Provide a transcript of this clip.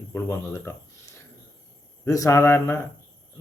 ഇപ്പോൾ വന്നത് കേട്ടോ. ഇത് സാധാരണ.